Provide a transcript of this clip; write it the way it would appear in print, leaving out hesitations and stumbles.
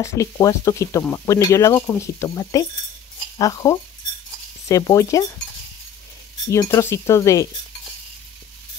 Licuas tu jitomate. Bueno, yo lo hago con jitomate, ajo, cebolla y un trocito de